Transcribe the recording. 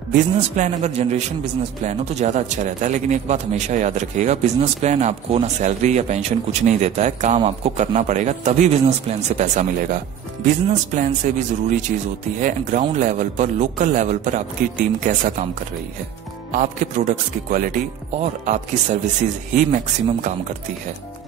Business plan अगर generation business plan हो तो ज्यादा अच्छा रहता है, लेकिन एक बात हमेशा याद रखिएगा, बिजनेस प्लान आपको ना सैलरी या पेंशन कुछ नहीं देता है, काम आपको करना पड़ेगा तभी बिजनेस प्लान से पैसा मिलेगा। बिजनेस प्लान से भी जरूरी चीज होती है ग्राउंड लेवल पर, लोकल लेवल पर आपकी टीम कैसा काम कर रही है, आपके प्रोडक्ट्स की क्वालिटी और आपकी सर्विसेज ही मैक्सिमम काम करती है।